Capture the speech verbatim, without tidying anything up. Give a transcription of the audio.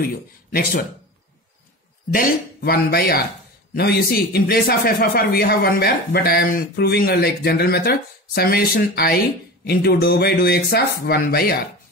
U. Next one, del one by r. Now you see, in place of f of r we have one by r, but I am proving a like general method, summation I into dou by dou x of one by r.